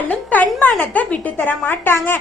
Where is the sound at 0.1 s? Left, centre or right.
Centre.